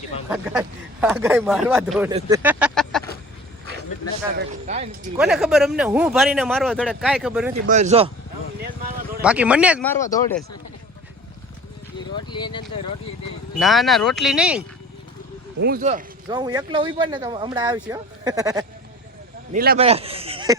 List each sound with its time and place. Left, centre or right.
0.3 s speech: centre
4.4 s speech: centre
5.1 s speech: centre
7.7 s speech: centre
9.2 s speech: centre
10.0 s speech: centre
11.9 s a sound: centre
13.6 s speech: centre
15.6 s speech: right
19.5 s a man's voice: right